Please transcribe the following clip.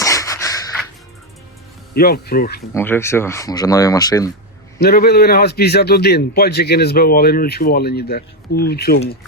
Як в прошлому? Уже все, вже нові машини. Не робили ви на ГАЗ-51, пальчики не збивали, не ночували ніде. У цьому.